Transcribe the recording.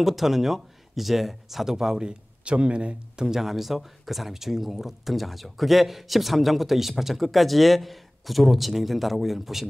부터는요, 이제 사도 바울이 전면에 등장하면서 그 사람이 주인공으로 등장하죠. 그게 13장부터 28장 끝까지의 구조로 진행된다라고 여러분 보시면.